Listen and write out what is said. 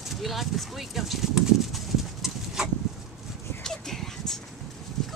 You like the squeak, don't you? Get that.